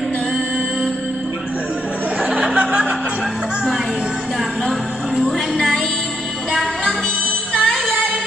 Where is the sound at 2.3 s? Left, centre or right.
Right.